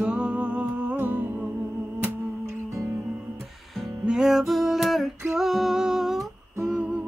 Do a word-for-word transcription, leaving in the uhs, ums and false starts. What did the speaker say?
Go. Never let her go.